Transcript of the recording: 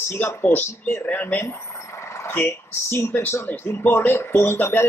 Siga possible realment que cinc persones d'un poble puguen canviar.